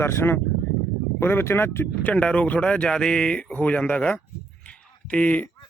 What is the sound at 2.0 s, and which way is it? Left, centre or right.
Speech, left.